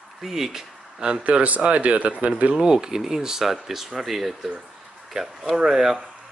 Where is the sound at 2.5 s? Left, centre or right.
Centre.